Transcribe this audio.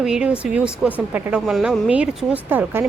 Videos views కోసం పెట్టడం వలన మీరు చూస్తారు, కానీ.